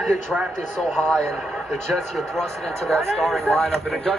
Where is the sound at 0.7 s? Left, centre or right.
Centre.